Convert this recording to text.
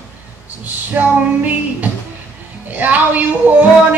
So show me how you want.